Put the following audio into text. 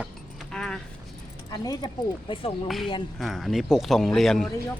อันนี้จะปลูกไปส่งโรงเรียน อันนี้ปลูกส่งเรียน โได้ยก